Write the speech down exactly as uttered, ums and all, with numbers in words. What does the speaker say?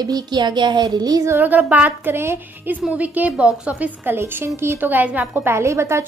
भी किया गया है रिलीज। और अगर बात करें इस मूवी के box office collection की तो गाइज मैं आपको पहले ही बता